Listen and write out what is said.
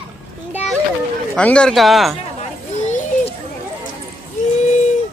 அங்க இருக்கா?